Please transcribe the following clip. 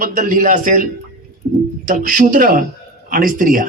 बद्दल लिहिलं असेल तर शूद्र आणि स्त्रिया.